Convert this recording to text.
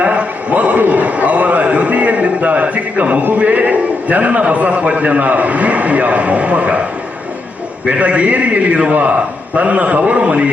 ಮತ್ತು ಅವರ ಜೊತೆಯಲ್ಲಿದ್ದ ಚಿಕ್ಕ ಮಗುವೇ ಚನ್ನ ಬಸಪ್ಪಜ್ಜನ ಪ್ರೀತಿಯ ಮೊಮ್ಮಗ. ಬೆಟಗೇರಿಯಲ್ಲಿರುವ ತನ್ನ ತವರು ಮನೆಯ.